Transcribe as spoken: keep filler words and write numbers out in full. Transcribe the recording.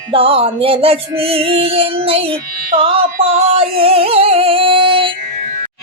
தானியலட்சுமி என்னை காப்பாயே.